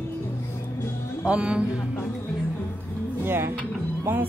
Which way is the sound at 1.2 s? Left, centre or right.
Right.